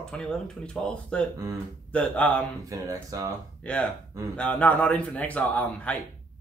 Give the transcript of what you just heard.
2011, 2012? Infinite Exile. Yeah. No, not Infinite Exile, Hate.